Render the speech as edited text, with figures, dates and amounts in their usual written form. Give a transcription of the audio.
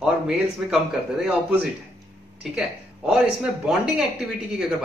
और मेल्स में कम कर देता है, ये ऑपोजिट है, ठीक है। और इसमें बॉन्डिंग एक्टिविटी की अगर